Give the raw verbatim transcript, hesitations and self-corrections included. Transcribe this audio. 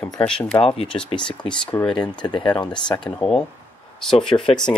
Compression valve, you just basically screw it into the head on the second hole. So if you're fixing